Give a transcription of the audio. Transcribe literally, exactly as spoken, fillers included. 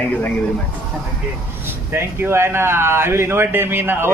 Thank you, thank you very much. Okay. Thank you, and uh, I will invite them in our.